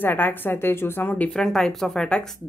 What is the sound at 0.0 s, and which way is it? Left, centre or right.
A woman's voice, left.